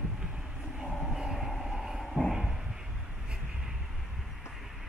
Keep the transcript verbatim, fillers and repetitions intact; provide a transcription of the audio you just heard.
(no speech)